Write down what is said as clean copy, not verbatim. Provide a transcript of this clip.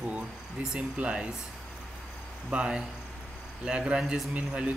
This implies by Lagrange's mean value.